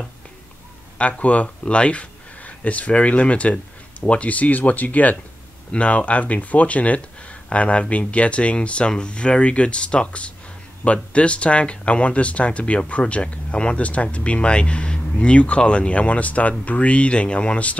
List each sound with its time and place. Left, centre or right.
0.9 s speech: left